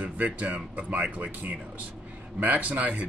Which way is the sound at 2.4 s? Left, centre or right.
Right.